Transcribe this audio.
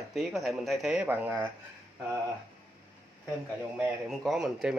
Tí có thể mình thay thế bằng thêm cả dầu mè thì không có, mình thêm.